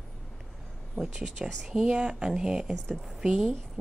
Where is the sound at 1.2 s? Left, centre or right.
Centre.